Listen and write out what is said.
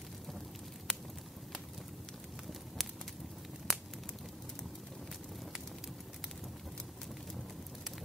(no speech)